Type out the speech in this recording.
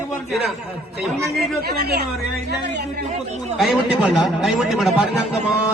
കൈമുട്ടി പണ്ട, കൈമുട്ടി പണ്ട, പറഞ്ഞ.